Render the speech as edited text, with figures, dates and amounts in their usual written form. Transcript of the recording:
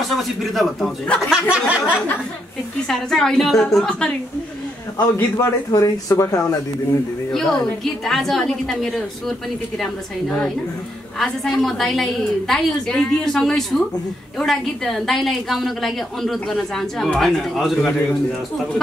वर्षपछि वृद्ध भत्ता आउँछ। त्यति साह्रो चाहिँ होइन होला। अब गीतबाटै थोरै शुभकामना दिइदिनु दिदी। यो गीत आज अलिकति मेरो स्वर पनि त्यति राम्रो छैन होइन। आज चाहिँ म दाइलाई दाइ दिदीहरूसँगै छु, एउटा गीत दाइलाई गाउनको लागि अनुरोध गर्न चाहन्छु। हजुरबाट।